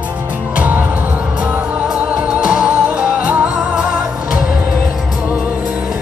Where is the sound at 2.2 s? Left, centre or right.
Centre.